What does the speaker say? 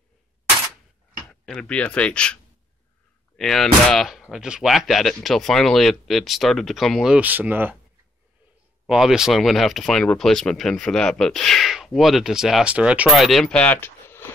And a BFH. And I just whacked at it until finally it started to come loose. And well, obviously I'm going to have to find a replacement pin for that, but what a disaster. I tried impact.